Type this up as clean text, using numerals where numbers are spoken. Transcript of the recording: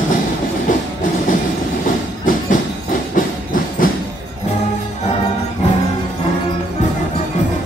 (no speech)